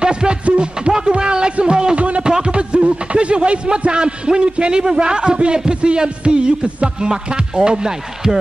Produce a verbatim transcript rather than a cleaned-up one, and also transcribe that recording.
Best friend too. Walk around like some hoes in the park of a zoo. Cause you waste my time when you can't even rock. To be a pissy M C, you can suck my cock all night, girl.